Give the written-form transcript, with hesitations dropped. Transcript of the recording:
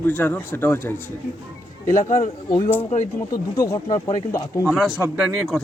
বিচার হোক সেটাও চাইছি। এলাকার অভিভাবকরা রীতিমতো দুটো ঘটনার পরে কিন্তু আতঙ্ক। আমরা সবটা নিয়ে কথা।